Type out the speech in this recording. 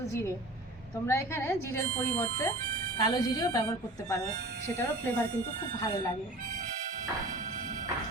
জিরে, তোমরা এখানে জিরের পরিবর্তে কালো জিরেও ব্যবহার করতে পারো, সেটারও ফ্লেভার কিন্তু খুব ভালো লাগে।